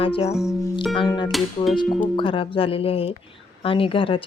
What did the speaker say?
माझ्या अंगणातली तुळस खूप खराब झालेली आहे आणि घराच्या.